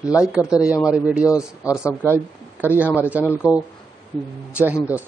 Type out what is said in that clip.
Like करते रहिए हमारे वीडियोस और सब्सक्राइब करिए हमारे चैनल को। जय हिंद दोस्तों।